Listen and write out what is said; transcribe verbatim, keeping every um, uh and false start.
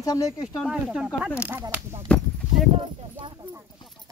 सामने एक स्टंट दो स्टंट करते हैं।